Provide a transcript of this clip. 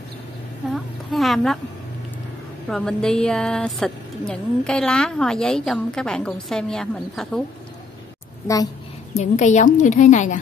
Đó, thấy ham lắm. Rồi mình đi xịt những cái lá hoa giấy cho các bạn cùng xem nha, mình pha thuốc. Đây, những cây giống như thế này nè.